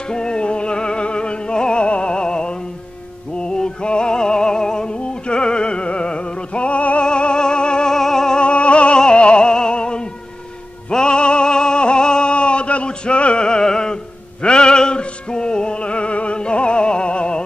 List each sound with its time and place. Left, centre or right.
0.1 s music: left
7.9 s music: centre
8.4 s music: left